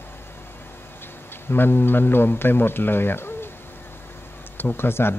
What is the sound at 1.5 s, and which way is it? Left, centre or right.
Speech, left.